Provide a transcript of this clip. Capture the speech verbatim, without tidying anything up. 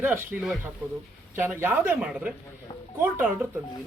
ಅಶ್ಲೀಲವಾಗಿ ಹಾಕೋದು, ಚಾನಲ್ ಯಾವುದೇ ಮಾಡಿದ್ರೆ ಕೋರ್ಟ್ ಆರ್ಡರ್ ತಂದಿದ್ದೀನಿ.